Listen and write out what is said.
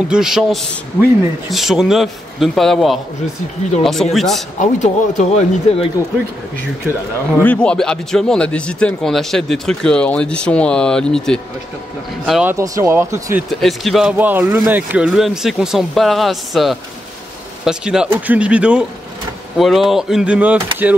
Deux chances Oui, mais tu sur 9 de ne pas l'avoir. Je cite lui dans le Alors, sur magasin. 8. Ah oui, t'auras un item avec ton truc. J'ai eu que dalle. Hein. Oui, bon, habituellement, on a des items quand on achète des trucs en édition limitée. Alors attention, on va voir tout de suite. Est-ce qu'il va avoir le mec, le MC qu'on s'en bat la race parce qu'il n'a aucune libido, ou alors une des meufs qui elle